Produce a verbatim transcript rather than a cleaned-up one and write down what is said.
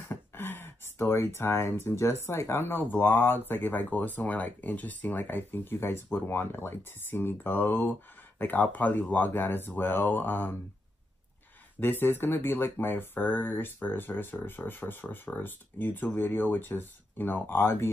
Story times and just like, I don't know, vlogs. Like if I go somewhere like interesting, like I think you guys would want to like to see me go, like I'll probably vlog that as well. Um, this is gonna be like my first, first, first, first, first, first, first, first YouTube video, which is, you know, obvious.